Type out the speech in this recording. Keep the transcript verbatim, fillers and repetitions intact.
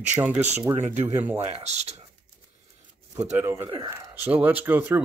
Chungus, so we're going to do him last. Put that over there. So let's go through.